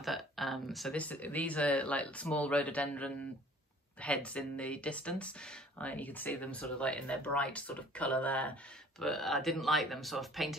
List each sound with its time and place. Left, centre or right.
0.0 s speech: centre